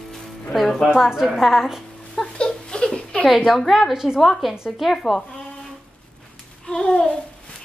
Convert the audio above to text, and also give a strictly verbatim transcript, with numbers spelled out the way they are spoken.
Play with the plastic bag. Okay, don't grab it. She's walking, so careful.